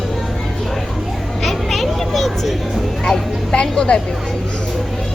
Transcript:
আমি প্যান্ট পেয়েছি। এই প্যান্ট কোথায় পেয়েছিস?